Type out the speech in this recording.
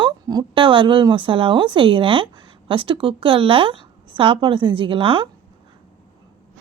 முட்டை வறுவல் மசாலாவும் செய்கிறேன். ஃபஸ்ட்டு குக்கரில் சாப்பாடு செஞ்சுக்கலாம்.